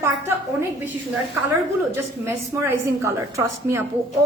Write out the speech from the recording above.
পার্টটা অনেক বেশি সুন্দর, আর কালারগুলো just mesmerizing colour, trust me আপু।